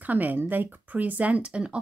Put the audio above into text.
come in, they present an